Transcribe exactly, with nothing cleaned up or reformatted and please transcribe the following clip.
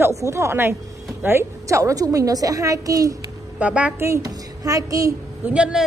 Chậu Phú Thọ này. Đấy, chậu nó trung bình nó sẽ hai ki và ba ki, hai ki cứ nhân lên.